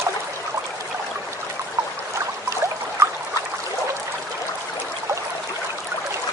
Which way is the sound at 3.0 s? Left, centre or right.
Right.